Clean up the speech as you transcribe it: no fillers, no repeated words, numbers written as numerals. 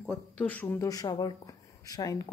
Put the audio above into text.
কত সুন্দর shower shine.